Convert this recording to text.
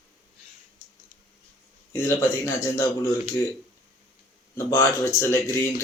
இதில் பார்த்தீங்கன்னா அஜந்தா ப்ளூ இருக்குது. இந்த பார்டர் வச்சதில் க்ரீன்.